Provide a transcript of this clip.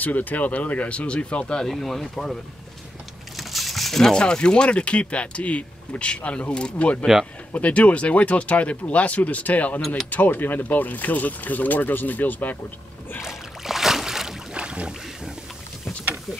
Through the tail of that other guy. As soon as he felt that, he didn't want any part of it. And that's how, if you wanted to keep that to eat, which I don't know who would, but what they do is they wait till it's tired, they lasso this tail, and then they tow it behind the boat, and it kills it because the water goes in the gills backwards. Oh, shit. That's a big fish.